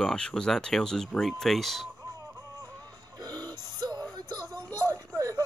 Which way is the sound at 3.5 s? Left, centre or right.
Right.